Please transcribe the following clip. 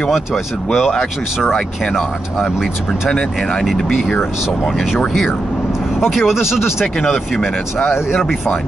You want to? I said, well, actually, sir, I cannot. I'm lead superintendent and I need to be here so long as you're here. Okay, well, this will just take another few minutes. It'll be fine.